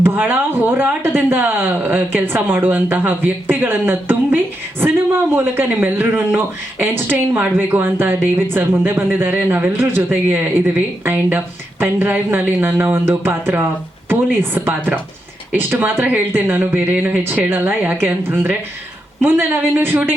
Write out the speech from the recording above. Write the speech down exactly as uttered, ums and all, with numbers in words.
ಬಹಳ ಹೋರಾಟದಿಂದ ಕೆಲಸ ಮಾಡುವಂತಹ ವ್ಯಕ್ತಿಗಳನ್ನ ತುಂಬಿ ಸಿನಿಮಾ ಮೂಲಕ ನಿಮ್ಮೆಲ್ಲರನ್ನು ಎಂಟರ್ಟೈನ್ ಮಾಡಬೇಕು ಅಂತ ಡೇವಿಡ್ ಸರ್ ಮುಂದೆ ಬಂದಿದ್ದಾರೆ. ನಾವೆಲ್ಲರೂ ಜೊತೆಗೆ ಇದೀವಿ. ಆ್ಯಂಡ್ ಪೆನ್ ಡ್ರೈವ್ನಲ್ಲಿ ನನ್ನ ಒಂದು ಪಾತ್ರ ಪೊಲೀಸ್ ಪಾತ್ರ. ಇಷ್ಟು ಮಾತ್ರ ಹೇಳ್ತೀನಿ ನಾನು, ಬೇರೆ ಏನು ಹೆಚ್ಚು ಹೇಳಲ್ಲ. ಯಾಕೆ ಅಂತಂದ್ರೆ ಮುಂದೆ ನಾವಿನ್ನು ಶೂಟಿಂಗ್.